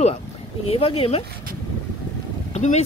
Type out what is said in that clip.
පුළුවන්. ඉතින් ඒ වගේම අපි මේ